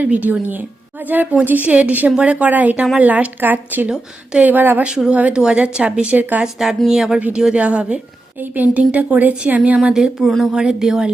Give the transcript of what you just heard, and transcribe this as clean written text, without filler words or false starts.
Video নিয়ে। 2025-এ ডিসেম্বরে করা এটা আমার লাস্ট কাজ ছিল, তো এবার আবার শুরু হবে 2026-এর কাজ, তার নিয়ে আবার ভিডিও দেওয়া হবে। এই পেন্টিংটা করেছি আমি আমাদের পুরোনো ঘরের দেওয়ালে।